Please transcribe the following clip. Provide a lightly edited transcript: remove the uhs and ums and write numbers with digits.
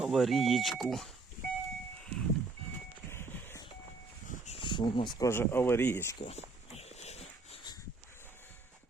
Аварієчку. Що у нас каже аварієчка?